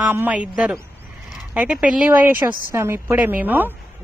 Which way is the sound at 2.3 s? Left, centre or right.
Right.